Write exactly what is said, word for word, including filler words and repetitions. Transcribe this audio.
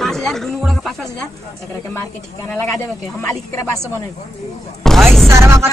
पाँच हजार दुनू गोड़ा के पाँच पाँच हजार एकरा के मार के ठिकाना लगा देवे के हम मालिक एकरा बात से बने। भाई सरवा।